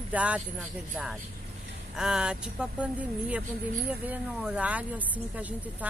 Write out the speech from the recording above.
Na verdade. Ah, tipo a pandemia veio num horário assim que a gente tá.